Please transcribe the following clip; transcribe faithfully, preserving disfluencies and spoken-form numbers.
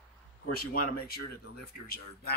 Of course, you want to make sure that the lifters are down.